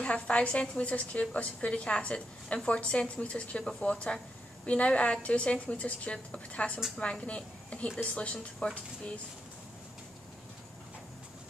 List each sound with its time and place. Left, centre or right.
0.0 s a woman's voice: left